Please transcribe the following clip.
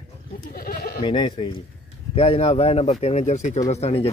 مہینہ ہی سوئی جی۔ تے آ جناب ویڑ نمبر 3 جرسی چولستانی۔